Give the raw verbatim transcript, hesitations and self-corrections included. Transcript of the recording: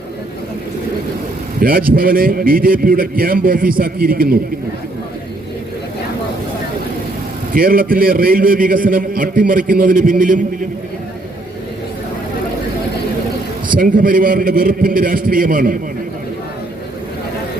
രാജ്ഭവനെ B J പിയുടെ camp ഓഫീസാക്കിയിരിക്കുന്നു. കേരളത്തിലെ railway വികസനം അട്ടിമറിക്കുന്നതിന് പിന്നിലും സംഘപരിവാറിന്റെ വെറുപ്പിന്റെ രാഷ്ട്രീയമാണ്.